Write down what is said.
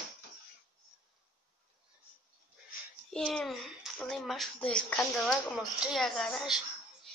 E lá embaixo da escada lá que eu mostrei a garagem.